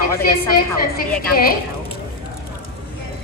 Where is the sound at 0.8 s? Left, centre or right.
Left.